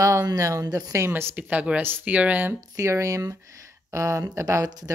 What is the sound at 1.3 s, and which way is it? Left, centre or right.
Speech, right.